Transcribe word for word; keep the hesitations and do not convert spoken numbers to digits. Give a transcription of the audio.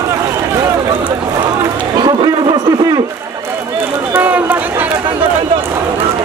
সুপ্রিয় উপস্থিতি।